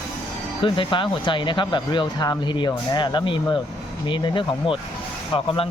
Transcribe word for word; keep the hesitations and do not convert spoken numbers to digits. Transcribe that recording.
คลื่นไฟฟ้าหัวใจนะครับแบบเรียลไทม์เลยทีเดียวนะแล้วมีโหมดมีในเรื่องของโหมด ออกกำลัง